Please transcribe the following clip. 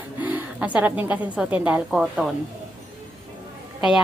Ang sarap din kasi suotin dahil cotton. Kaya